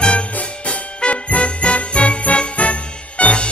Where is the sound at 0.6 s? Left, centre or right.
Left.